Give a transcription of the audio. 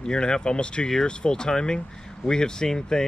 Year and a half, almost 2 years full timing. We have seen things.